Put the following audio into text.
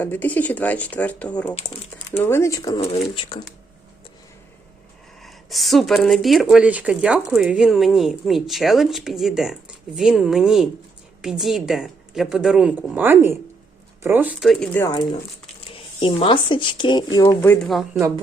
2024 року. Новиночка, новиночка. Супер набір, Олічка, дякую. Він мені в мій челендж підійде. Він мені підійде для подарунку мамі. Просто ідеально. І масочки, і обидва набори.